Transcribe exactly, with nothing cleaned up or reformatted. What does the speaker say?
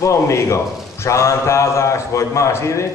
Van még a sántázás, vagy más éve.